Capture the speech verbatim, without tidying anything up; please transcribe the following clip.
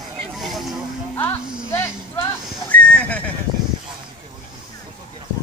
Un, deux, trois.